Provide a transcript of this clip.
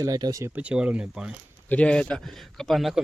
Light આવશે પછી વાળું ને પાણી. ઘરે આવ્યા હતા કપા નાખો.